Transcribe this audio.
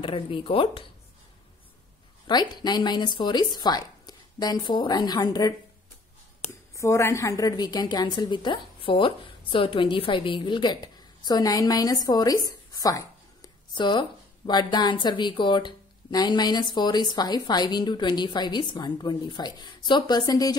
We got, right? 9 minus 4 is 5. Then 4 and 100, 4 and 100 we can cancel with the 4. So 25 we will get. So 9 minus 4 is 5. So what the answer we got? 9 minus 4 is 5. 5 into 25 is 125. So percentage